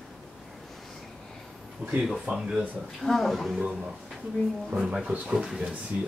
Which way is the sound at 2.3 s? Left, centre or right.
Centre.